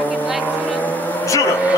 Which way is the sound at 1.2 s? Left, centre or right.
Left.